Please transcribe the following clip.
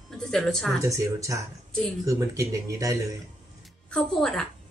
มันจะเสียรสชาติ มันจะเสียรสชาติอะ จริง คือมันกินอย่างนี้ได้เลย ข้าวโพดอ่ะ